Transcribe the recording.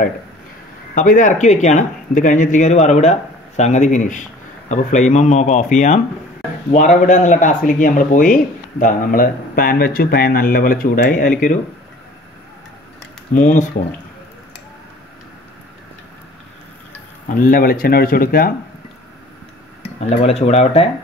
അപ്പോൾ ഇത് ഇറക്കി വെക്കുകയാണ്. ഇത് കഴിഞ്ഞിട്ടേക്ക് ഒരു വറവിടുക, സംഗതി ഫിനിഷ്. അപ്പോൾ ഫ്ലെയിം നമുക്ക് ഓഫ് ചെയ്യാം. വറവിടുക എന്നുള്ള ടാസ്കിലേക്ക് നമ്മൾ പോയി. ഇതാ നമ്മൾ പാൻ വെച്ചു. പാൻ നല്ലപോലെ ചൂടായി. അതിലേക്കൊരു 3 സ്പൂൺ നല്ല വെളിച്ചെണ്ണ ഒഴിച്ചു കൊടുക്കുക. നല്ലപോലെ ചൂടാവട്ടെ.